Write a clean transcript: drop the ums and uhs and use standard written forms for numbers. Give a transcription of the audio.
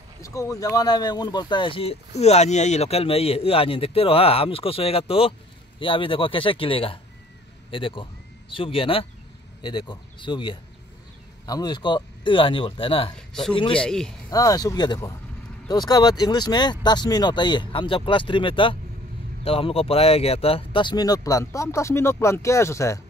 इसको उन जमाना में उन बोलता है ऐसी आनी है, ये लोकल में ये आनी देखते रहो। हाँ, हम इसको सोएगा तो ये अभी देखो कैसे खिलेगा। ये देखो सूख गया ना, ये देखो सूख गया। हम लोग इसको आनी बोलता है ना, तो इंग्लिश, हाँ सूख गया देखो। तो उसका बाद इंग्लिश में touch me not है। ये हम जब क्लास 3 में था तब हम लोग को पढ़ाया गया था touch me not plant. तो हम touch me not plant क्या है सोचा है।